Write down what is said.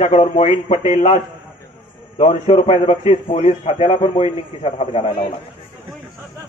कडून मोईन पटेलला 200 रुपयाचं बक्षीस. पोलीस खात्याला पण मोईन खिशात हात घालायला लावला.